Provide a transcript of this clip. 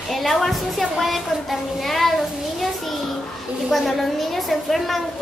El agua sucia puede contaminar a los niños y cuando los niños se enferman.